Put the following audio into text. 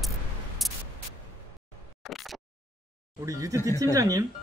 우리 UDT 팀장님.